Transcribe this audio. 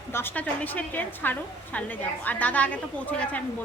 10:40-এর train ছাড়ুক, ছাড়লে যাবো। আর দাদা আগে তো পৌঁছে গেছে, আমি।